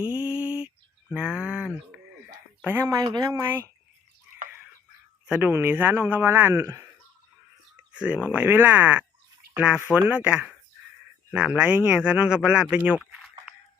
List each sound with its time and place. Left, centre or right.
0.0 s mantra: centre
1.1 s a sound: centre
2.6 s speech: right
2.8 s speech: right
5.4 s speech: right
6.6 s speech: right
7.9 s speech: centre